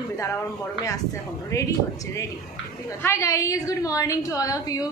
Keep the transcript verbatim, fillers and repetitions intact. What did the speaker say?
দাঁড়াও, আমার বড় মেয়ে আসছে এখন, রেডি হচ্ছে, ready. Hi guys, good morning to all of you.